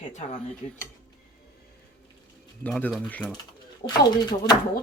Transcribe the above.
잘 안 해주지. 나한테도 안 해주잖아. 오빠 우리 저번에 먹었.